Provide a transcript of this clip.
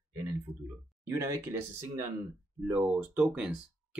en el futuro. Y una vez que les asignan los tokens, ¿qué